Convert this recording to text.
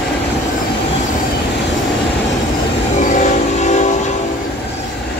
(no speech)